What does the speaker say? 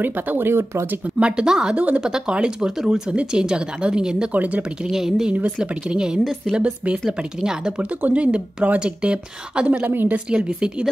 பார்த்தா ஒரே ஒரு ப்ராஜெக்ட் மட்டும் தான். அது வந்து பார்த்தா காலேஜ் பொறுத்து ரூல்ஸ் வந்து சேஞ்ச் ஆகுது. அதாவது நீங்கள் எந்த காலேஜில் படிக்கிறீங்க, எந்த யூனிவர்சிட்டியில் படிக்கிறீங்க, எந்த சிலபஸ் பேஸில் படிக்கிறீங்க, அதை பொறுத்து கொஞ்சம் இந்த ப்ராஜெக்ட், அது மட்டும் இல்லாமல் இண்டஸ்ட்ரியல் விசிட்.